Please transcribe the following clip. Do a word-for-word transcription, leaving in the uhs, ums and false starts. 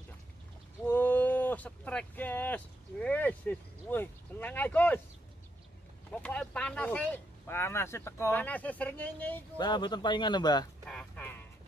Wow, strike, guys. Wis, Wih, tenang ae, Gus. Pokoknya panas sih. Panas teko. Panas srengenge iku. Mbah, mboten payungan, Mbah.